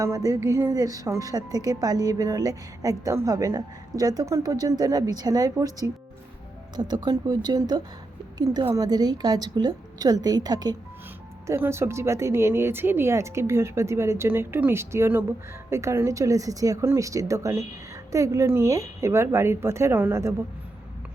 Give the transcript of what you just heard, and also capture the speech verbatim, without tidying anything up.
আমাদের গৃহিণীদের সংসার থেকে পালিয়ে বেরোলে একদম হবে না। যতক্ষণ পর্যন্ত না বিছানায় পড়ছি ততক্ষণ পর্যন্ত কিন্তু আমাদের এই কাজগুলো চলতেই থাকে। তো এখন সবজিপাতি নিয়ে নিয়েছি, নিয়ে আজকে বৃহস্পতিবারের জন্য একটু মিষ্টিও নেবো, ওই কারণে চলে এসেছি এখন মিষ্টির দোকানে। তো এগুলো নিয়ে এবার বাড়ির পথে রওনা দেবো।